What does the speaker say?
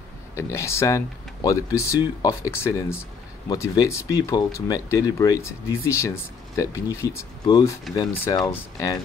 And ihsan, or the pursuit of excellence, motivates people to make deliberate decisions that benefit both themselves and